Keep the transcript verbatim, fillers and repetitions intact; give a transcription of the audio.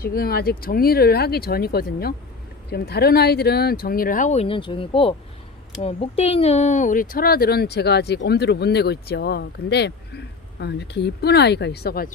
지금 아직 정리를 하기 전이거든요. 지금 다른 아이들은 정리를 하고 있는 중이고, 어, 목대에 있는 우리 철화들은 제가 아직 엄두를 못 내고 있죠. 근데 어, 이렇게 이쁜 아이가 있어가지고.